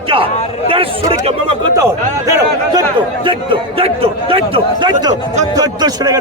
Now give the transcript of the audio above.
টাকা, 1300 টাকা মামা কত? 13, 14, 14, 14, 14, 14, 1400 টাকা।